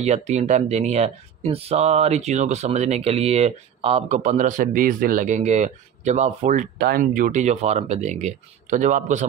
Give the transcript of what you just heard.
या 3 टाइम देनी है। इन सारी चीज़ों को समझने के लिए आपको 15 से 20 दिन लगेंगे जब आप full time duty जो फार्म पे देंगे। तो जब आपको।